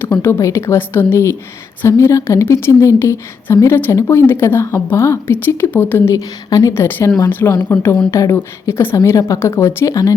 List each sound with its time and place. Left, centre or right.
0.2 s speech: left
6.5 s a woman's voice: left
6.7 s speech: left
8.1 s a woman's voice: left